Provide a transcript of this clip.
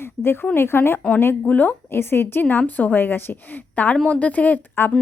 দেখুন, এখানে অনেকগুলো এসএইচজি নাম শো হয়ে গেছে। তার মধ্যে থেকে।